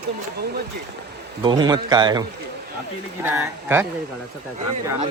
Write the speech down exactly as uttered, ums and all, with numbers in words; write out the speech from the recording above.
बहुमत काय? काय?